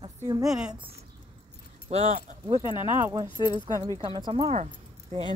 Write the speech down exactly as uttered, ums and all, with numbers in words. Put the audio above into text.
A few minutes. Well, within an hour, it said it's gonna be coming tomorrow. The